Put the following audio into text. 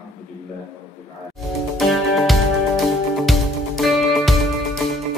Alhamdulillah.